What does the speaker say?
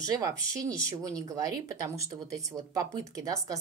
Уже вообще ничего не говори, потому что вот эти вот попытки, да, сказать,